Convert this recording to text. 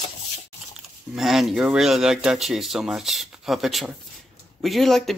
Man, you really like that cheese so much, Puppet Shark. Would you like to